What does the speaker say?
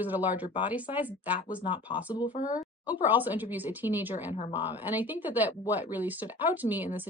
Was at a larger body size, that was not possible for her. Oprah also interviews a teenager and her mom, and I think that what really stood out to me in this